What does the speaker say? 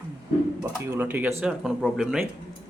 বাকিগুলো ঠিক আছে, আর কোনো প্রবলেম নেই।